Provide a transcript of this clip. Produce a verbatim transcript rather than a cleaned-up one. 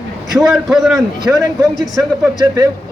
큐알코드는 현행 공직선거법 제백오.